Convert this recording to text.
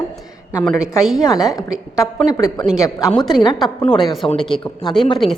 நம்மளுடைய கையால் இப்படி டப்புன்னு இப்படி நீங்கள் அமுத்துறீங்கன்னா டப்புன்னு உடையிற சவுண்டு கேட்கும். அதே மாதிரி நீங்கள்.